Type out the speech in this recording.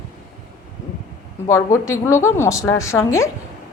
বরবটিগুলোকে মশলার সঙ্গে।